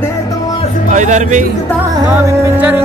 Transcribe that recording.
और इधर भी तो अभी पिक्चर।